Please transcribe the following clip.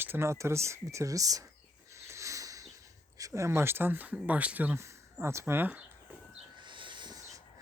Atarız, bitiririz. Şu en baştan başlayalım atmaya.